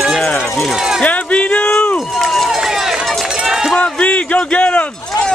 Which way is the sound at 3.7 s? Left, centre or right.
Centre.